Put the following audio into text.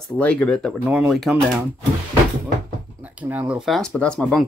That's the leg of it that would normally come down. That came down a little fast, but that's my bunk.